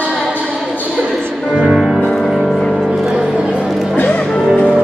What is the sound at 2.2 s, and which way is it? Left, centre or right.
Music, centre.